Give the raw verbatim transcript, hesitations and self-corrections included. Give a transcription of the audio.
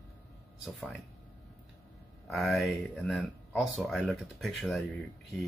So fine. I and then also I looked at the picture that he, he.